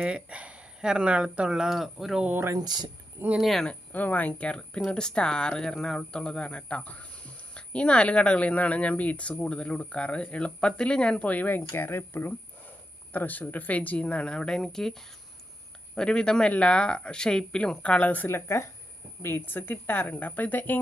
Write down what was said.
എറണാകുളത്തുള്ള ഒരു ഓറഞ്ച് ഇങ്ങനെയാണ് വാങ്ങിക്കാറ്. പിന്നെ ഒരു സ്റ്റാർ എറണാകുളത്തുള്ളതാണ് കേട്ടോ. ഈ 4 കടകളിൽ നിന്നാണ് ഞാൻ ബീഡ്സ് കൂടുതൽ കൊടുക്കാറ്. എളുപ്പത്തിൽ ഞാൻ പോയി വാങ്ങിക്കാറ് എപ്പോഴും തൃശ്ശൂർ ഫെജിയിൽ നിന്നാണ്. അവിടെ എനിക്ക് ഒരുവിധം എല്ലാ ഷേപ്പിലും കളേഴ്സിലൊക്കെ ബീഡ്സ് കിട്ടാറുണ്ട്. അപ്പോൾ ഇത്